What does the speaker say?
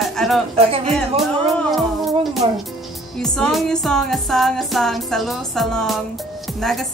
I don't. I can read one more, one more, one more, one more. Yusong, yusong, asang, asang, salo, salong, naga.